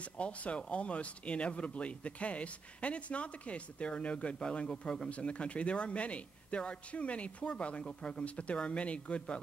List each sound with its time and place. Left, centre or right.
0.2 s speech: left